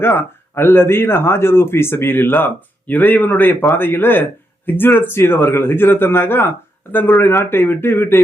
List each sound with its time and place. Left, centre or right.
0.0 s speech: left